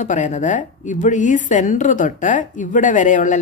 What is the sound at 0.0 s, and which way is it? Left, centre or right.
A woman's voice, left.